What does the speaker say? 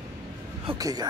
Okay, guys.